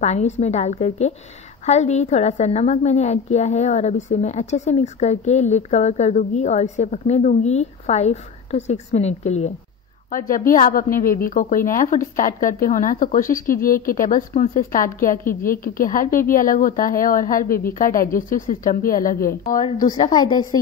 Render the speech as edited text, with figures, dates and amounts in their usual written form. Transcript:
पानी इसमें डाल करके हल्दी, थोड़ा सा नमक मैंने ऐड किया है और अब इसे मैं अच्छे से मिक्स करके लिड कवर कर दूंगी और इसे पकने दूंगी 5 to 6 minute के लिए। और जब भी आप अपने बेबी को कोई नया फूड स्टार्ट करते हो ना, तो कोशिश कीजिए कि टेबल स्पून से स्टार्ट किया कीजिए, क्योंकि हर बेबी अलग होता है और हर बेबी का डाइजेस्टिव सिस्टम भी अलग है। और दूसरा फ़ायदा इससे